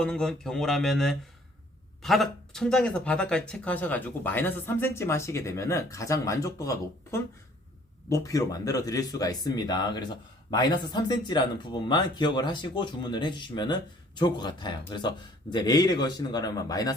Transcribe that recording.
거는 경우라면은 바닥 천장에서 바닥까지 체크하셔가지고 마이너스 3cm 하시게 되면은 가장 만족도가 높은 높이로 만들어 드릴 수가 있습니다. 그래서 마이너스 3cm라는 부분만 기억을 하시고 주문을 해주시면은 좋을 것 같아요. 그래서 이제 레일에 거시는 거라면 마이너스